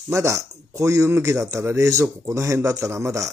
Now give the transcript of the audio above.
まだこういう向きだったら冷蔵庫この辺だったらまだ。